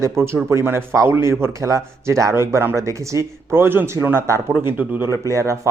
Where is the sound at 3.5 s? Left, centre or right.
Right.